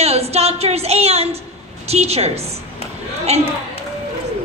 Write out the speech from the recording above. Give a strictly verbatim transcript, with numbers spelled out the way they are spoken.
Os, doctors, and teachers. And